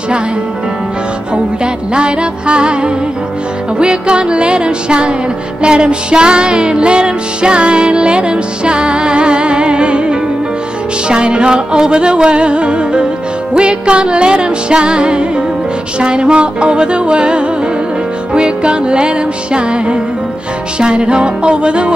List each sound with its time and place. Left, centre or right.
1.3 s music: right